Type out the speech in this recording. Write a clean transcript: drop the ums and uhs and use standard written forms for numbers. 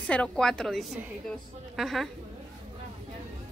04 dice. Ajá.